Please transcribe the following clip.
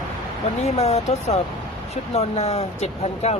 วันนี้มาทดสอบชุดนอนนา 7,900